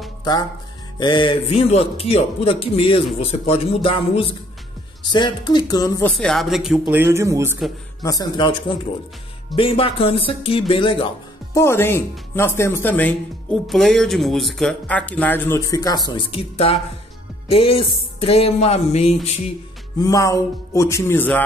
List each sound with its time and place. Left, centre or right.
0.2 s a man's voice: centre
6.1 s speech: centre
8.0 s a man's voice: centre
20.0 s speech: centre